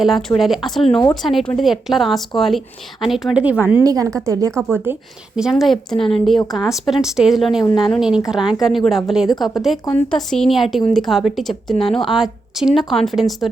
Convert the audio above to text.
ఎలా చూడాలి, అసలు నోట్స్ అనేటువంటిది ఎట్లా రాసుకోవాలి అనేటువంటిది, ఇవన్నీ కనుక తెలియకపోతే నిజంగా చెప్తున్నానండి, ఒక ఆస్పిరెంట్ స్టేజ్లోనే ఉన్నాను నేను, ఇంకా ర్యాంకర్ని కూడా అవ్వలేదు. కాకపోతే కొంత సీనియారిటీ ఉంది కాబట్టి చెప్తున్నాను. ఆ చిన్న కాన్ఫిడెన్స్తో.